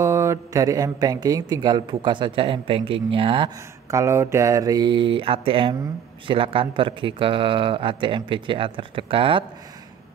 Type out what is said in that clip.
Dari m-banking tinggal buka saja m-bankingnya. Kalau dari ATM silakan pergi ke ATM BCA terdekat.